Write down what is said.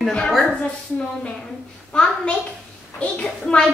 Does that work? A snowman. Mom, make my.